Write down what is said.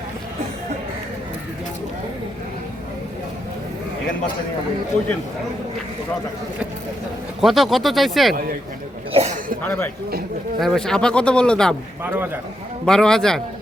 কত কত চাইছেন? আপা কত বললো দাম? 12,000। 12,000।